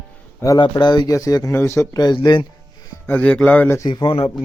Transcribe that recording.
હાલ આપણે આવી ગયા છીએ એક નવી સરપ્રાઈઝ લઈને. આજે એક લાવેલા છે ફોન આપણે.